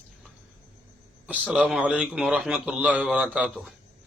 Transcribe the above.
আসসালামু আলাইকুম রহমতুল্লাহ বারাকাতুহু।